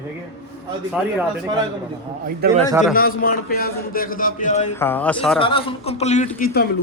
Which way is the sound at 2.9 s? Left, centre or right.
Left.